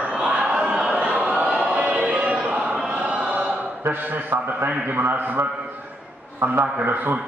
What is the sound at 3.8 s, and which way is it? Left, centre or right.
A man's voice, right.